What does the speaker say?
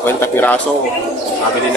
50 piraso. Nabili.